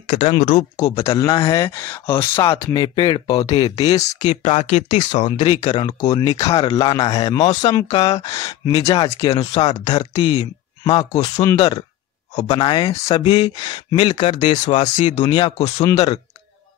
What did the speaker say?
रंग रूप को बदलना है और साथ में पेड़ पौधे देश के प्राकृतिक सौंदर्यीकरण को निखार लाना है। मौसम का मिजाज के अनुसार धरती माँ को सुंदर बनाएं। सभी मिलकर देशवासी दुनिया को सुंदर।